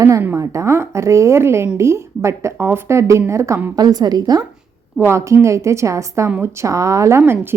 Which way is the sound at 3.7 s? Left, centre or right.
Right.